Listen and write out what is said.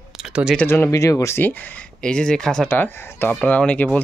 তো যেটার জন্য ভিডিও করছি, এই যে খাঁচাটা, তো আপনারা অনেকে।